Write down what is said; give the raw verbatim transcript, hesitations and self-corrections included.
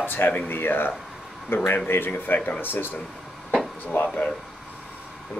Having the, uh, the rampaging effect on the system is a lot better. And